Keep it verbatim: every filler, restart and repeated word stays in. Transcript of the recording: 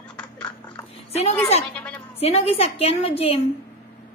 Sino gisak Sino gisakyan mo, Jim?